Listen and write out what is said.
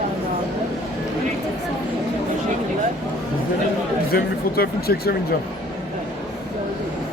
Gizem'in bir fotoğrafını çekeceğim, ineceğim.